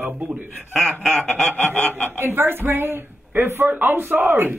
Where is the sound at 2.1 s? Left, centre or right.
Right.